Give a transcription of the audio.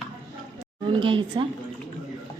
घ्यायचा.